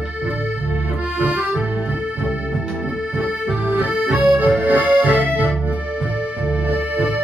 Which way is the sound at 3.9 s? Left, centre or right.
Right.